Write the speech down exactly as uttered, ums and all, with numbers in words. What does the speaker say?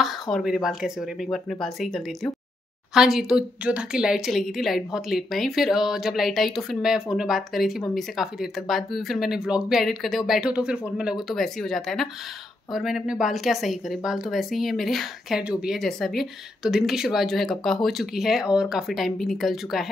और मेरे बाल कैसे हो रहे हैं, मैं एक बार अपने बाल से ही कर लेती हूँ। हाँ जी, तो जो था कि लाइट चली गई थी, लाइट बहुत लेट में आई। फिर जब लाइट आई तो फिर मैं फ़ोन में बात कर रही थी मम्मी से, काफ़ी देर तक बात भी हुई। फिर मैंने व्लॉग भी एडिट कर दिया, बैठो तो फिर फ़ोन में लगो तो वैसे ही हो जाता है ना। और मैंने अपने बाल क्या सही करे, बाल तो वैसे ही है मेरे, खैर जो भी है जैसा भी है। तो दिन की शुरुआत जो है कब का हो चुकी है और काफ़ी टाइम भी निकल चुका है।